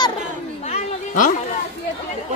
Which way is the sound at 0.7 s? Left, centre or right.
Left.